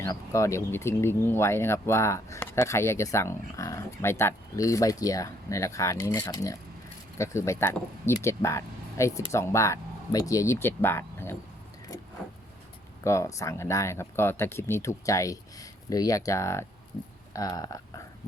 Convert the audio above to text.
นะครับก็เดี๋ยวผมจะทิ้งลิงก์ไว้นะครับว่าถ้าใครอยากจะสั่ง ใบตัดหรือใบเจียในราคานี้นะครับเนี่ย ก็คือใบตัด 27 บาทไอ้12 บาท ใบเจีย 27 บาทนะครับ ก็สั่งกันได้นะครับ ก็ถ้าคลิปนี้ถูกใจ หรืออยากจะ